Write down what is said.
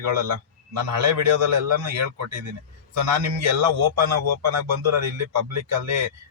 ನಾನು ಹಳೆ ವಿಡಿಯೋದಲ್ಲೆಲ್ಲಾನು ಹೇಳ್ಕೊಟ್ಟಿದ್ದೀನಿ. ಸೊ ನಾನು ನಿಮ್ಗೆ ಎಲ್ಲ ಓಪನ್ ಆಗಿ ಬಂದು ನಾನು ಇಲ್ಲಿ ಪಬ್ಲಿಕ್ ಅಲ್ಲಿ.